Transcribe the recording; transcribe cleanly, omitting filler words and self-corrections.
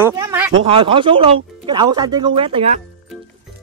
Một hồi khỏi xuống luôn. Cái đậu xanh trên ngu ghét tiền hả?